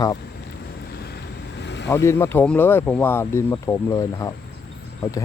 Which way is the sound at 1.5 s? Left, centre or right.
Left.